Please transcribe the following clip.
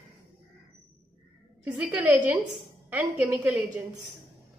Physical agents and chemical agents.